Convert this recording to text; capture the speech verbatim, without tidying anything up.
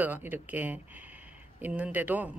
이렇게 있는데도.